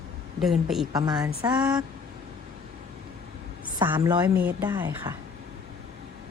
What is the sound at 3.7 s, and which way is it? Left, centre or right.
A woman's voice, centre.